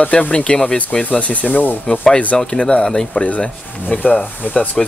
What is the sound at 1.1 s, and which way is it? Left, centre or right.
Speech, left.